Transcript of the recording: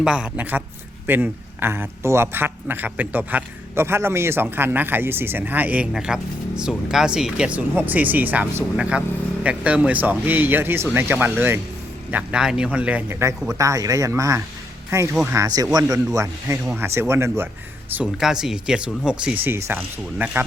บาทนะครับ เป็น ตัวพัดนะครับ เป็นตัวพัด ตัวพัดเรามี 2 คันนะ ขายอยู่ 450,000เองนะครับ 0947064430 นะครับแทรกเตอร์มือ 2 ที่เยอะที่สุดในจังหวัดเลย อยากได้นิวฮอลแลนด์อยากได้คูโบต้า อยากได้ยันมาให้โทรหาเสี่ยอ้วนด่วนๆให้โทรหาเสี่ยอ้วนด่วนๆ0947064430 นะครับ